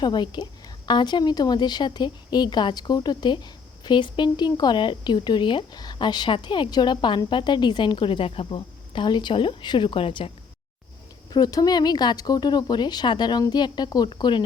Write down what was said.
সবাইকে। আজ আমি তোমাদের সাথে এই গাছ কৌটোতে ফেস পেন্টিং করার টিউটোরিয়াল আর সাথে একজোড়া পান পাতা ডিজাইন করে দেখাবো। তাহলে চলো শুরু করা যাক। প্রথমে আমি গাছ কৌটোর ওপরে সাদা রং দিয়ে একটা কোট করে।